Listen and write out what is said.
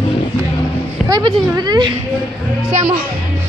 Come potete vedere, siamo.